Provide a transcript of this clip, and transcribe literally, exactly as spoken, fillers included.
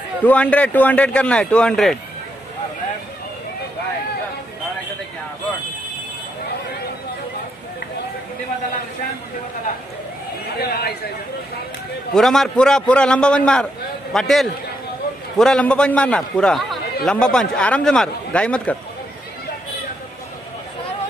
Two hundred two hundred करना है, two hundred. पूरा मार, पूरा पूरा लंबा पंच मार पाटिल, पूरा लंबा पंच मारना, पूरा लंबा पंच, आराम से मार, घाई मत कर।